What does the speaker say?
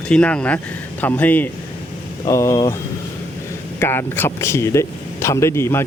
ที่นั่งนะทำให้ การขับขี่ได้ทำได้ดีมาก